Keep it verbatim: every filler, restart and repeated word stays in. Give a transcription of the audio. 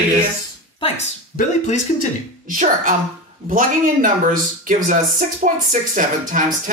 Thanks. Billy, please continue. Sure. Um, plugging in numbers gives us six point six seven times ten.